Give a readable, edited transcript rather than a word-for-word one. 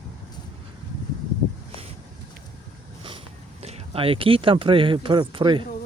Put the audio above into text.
А який там.